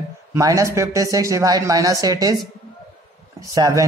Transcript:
Minus 56 divide minus 8 is 7.